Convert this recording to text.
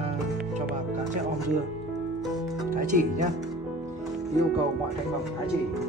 Cho vào cá chép om dưa thái chỉ nhá. Yêu cầu mọi thành phẩm thái chỉ.